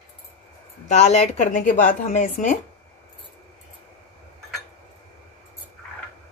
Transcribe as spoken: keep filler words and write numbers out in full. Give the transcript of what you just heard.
दाल add करने के बाद हमें इसमें।